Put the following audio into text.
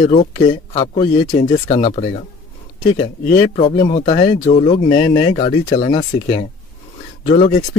रोक के आपको ये चेंजेस करना पड़ेगा, ठीक है। ये प्रॉब्लम होता है जो लोग नए नए गाड़ी चलाना सीखे हैं, जो लोग।